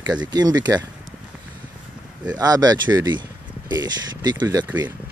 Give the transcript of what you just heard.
Érkezik Imbike, Ábel Csődi és Tikli the Queen.